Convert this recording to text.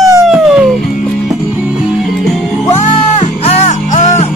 Wah.